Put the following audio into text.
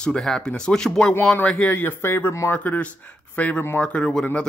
Pursuit of happiness. So it's your boy Juan right here, your favorite marketer's favorite marketer, with another